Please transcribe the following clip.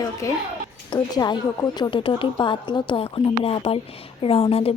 ওকে। তো যাই হোক, ও চটে টটি বাঁধলো। তো এখন আমরা আবার রওনা দেব।